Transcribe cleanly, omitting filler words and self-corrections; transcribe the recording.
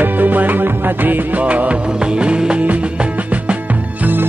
පැතුමන් හදේ පාවුනේ.